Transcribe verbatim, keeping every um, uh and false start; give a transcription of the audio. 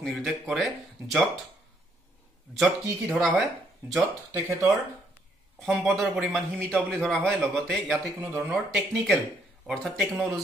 নিৰ্দেশ কৰে, য'ত য'ত কি কি ধৰা হয়, য'ত তেখেতৰ সম্পদৰ পৰিমাণ সীমিত বুলি ধৰা হয়, লগতে ইয়াতে কোনো ধৰণৰ টেকনিকেল অৰ্থাৎ টেকনলজি।